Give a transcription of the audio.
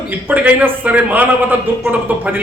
ఇప్పటికైనా సరే మానవత దృక్పథంతో 10